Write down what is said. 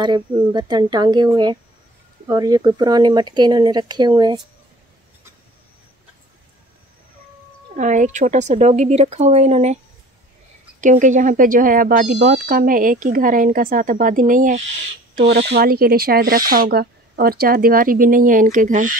सारे बर्तन टांगे हुए हैं और ये कोई पुराने मटके इन्होंने रखे हुए हैं। एक छोटा सा डॉगी भी रखा हुआ है इन्होंने, क्योंकि यहाँ पे जो है आबादी बहुत कम है, एक ही घर है इनका, साथ आबादी नहीं है, तो रखवाली के लिए शायद रखा होगा। और चार दीवारी भी नहीं है इनके घर।